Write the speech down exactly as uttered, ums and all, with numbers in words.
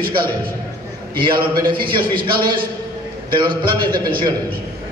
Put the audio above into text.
Fiscales y a los beneficios fiscales de los planes de pensiones.